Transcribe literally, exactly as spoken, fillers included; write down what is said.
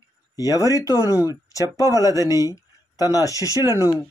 ఎవరితోనూ చెప్పవలదని తన శిష్యులను.